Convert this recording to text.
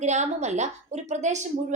ഗ്രാമമല്ല, ഒരു പ്രദേശം മുഴുവൻ.